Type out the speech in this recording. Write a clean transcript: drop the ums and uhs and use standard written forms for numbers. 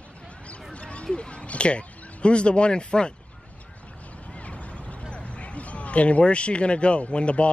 Okay, who's the one in front? And where's she gonna go when the ball